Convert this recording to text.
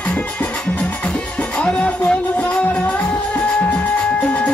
अरे बोल सावरा।